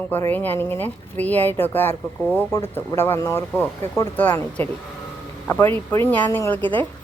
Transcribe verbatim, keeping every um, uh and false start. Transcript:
കുറേ ഞാനിങ്ങനെ ഫ്രീ ആയിട്ടൊക്കെ ആർക്കൊക്കെയോ കൊടുത്തു, ഇവിടെ വന്നവർക്കോ ഒക്കെ കൊടുത്തതാണ് ഈ ചെടി. അപ്പോൾ ഇപ്പോഴും ഞാൻ നിങ്ങൾക്കിത്.